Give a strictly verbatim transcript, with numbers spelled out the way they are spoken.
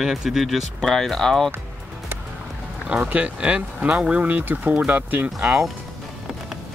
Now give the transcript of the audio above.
We have to do just pry it out. Okay, and now we'll need to pull that thing out.